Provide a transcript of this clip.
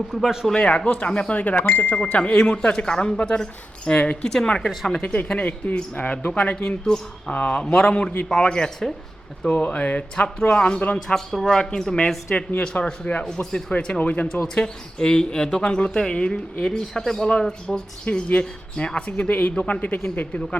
শুক্রবার 16ই আগস্ট আমি আপনাদেরকে দেখানোর চেষ্টা করছি। আমি এই মুহূর্তে আছি কারওয়ান বাজার কিচেন মার্কেটের সামনে থেকে। এখানে একটি দোকানে কিন্তু মরা মুরগি পাওয়া গেছে। তো ছাত্র আন্দোলন, ছাত্ররা কিন্তু ম্যাজিস্ট্রেট নিয়ে সরাসরি উপস্থিত হয়েছেন, অভিযান চলছে এই দোকানগুলোতে। এরই সাথে বলছি যে আজকে কিন্তু এই দোকানটিতে কিন্তু একটি দোকান।